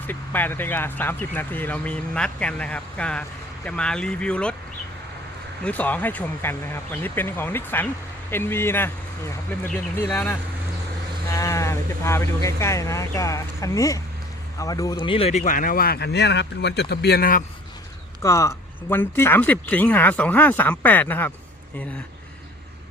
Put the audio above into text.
18:30 นาทีเรามีนัดกันนะครับ ก็จะมารีวิวรถ มือสองให้ชมกันนะครับ วันนี้เป็นของนิสสัน NV นะนี่ครับเล่มทะเบียนอยู่นี่แล้วนะ เดี๋ยวจะพาไปดูใกล้ๆนะ ก็คันนี้ เอามาดูตรงนี้เลยดีกว่านะว่าคันนี้นะครับเป็นวันจดทะเบียนนะครับ ก็วันที่ 30 สิงหา 2538 นะครับนี่นะ